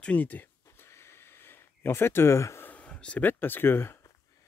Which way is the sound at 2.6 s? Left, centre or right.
Centre.